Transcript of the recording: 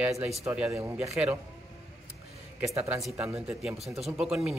Es la historia de un viajero que está transitando entre tiempos. Entonces, un poco en